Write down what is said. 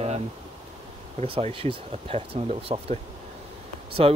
Like I say, she's a pet and a little softie. So